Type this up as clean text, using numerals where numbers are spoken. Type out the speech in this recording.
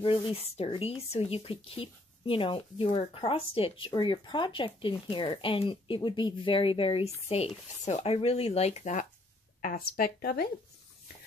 Really sturdy, so you could keep, you know, your cross stitch or your project in here and it would be very, very safe. So I really like that aspect of it.